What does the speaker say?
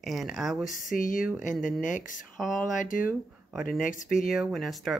And I will see you in the next haul I do, or the next video when I start